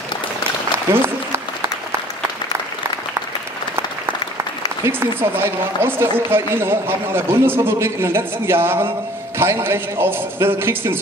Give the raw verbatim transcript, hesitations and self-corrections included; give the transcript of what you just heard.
Wir müssen Kriegsdienstverweigerer aus der Ukraine haben in der Bundesrepublik in den letzten Jahren kein Recht auf Kriegsdienst.